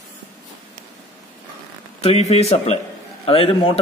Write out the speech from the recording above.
Three phase supply, അതായത് motor.